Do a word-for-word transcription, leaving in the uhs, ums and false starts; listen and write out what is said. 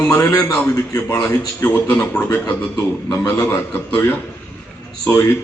ಮನೇಲೇ ನಾವು ಇದಕ್ಕೆ ಬಹಳ ಹೆಚ್ಚಿಗೆ ಒತ್ತನ್ನು ಕೊಡಬೇಕಾದದ್ದು ನಮ್ಮೆಲ್ಲರ ಕರ್ತವ್ಯ. ಸೊ.